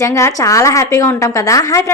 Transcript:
నిజంగా చాలా హ్యాపీగా ఉంటాం కదా. హాయ్.